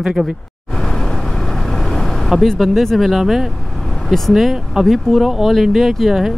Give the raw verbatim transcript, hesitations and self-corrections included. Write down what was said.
फिर कभी। अभी इस बंदे से मिला मैं, इसने अभी पूरा ऑल इंडिया किया है।